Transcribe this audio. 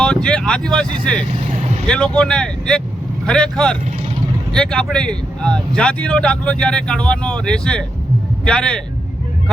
જે આદિવાસી છે એ લોકોને એક ખરેખર એક આપણી જાતિનો દાખલો જ્યારે કાઢવાનો રહેશે ત્યારે.